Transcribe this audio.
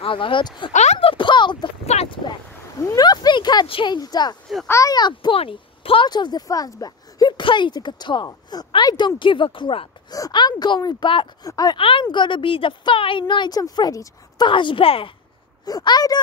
As I heard, I'm the part of the Fazbear. Nothing can change that. I am Bonnie, part of the Fazbear, who plays the guitar. I don't give a crap. I'm going back and I'm gonna be the Five Nights at Freddy's Fazbear. I don't.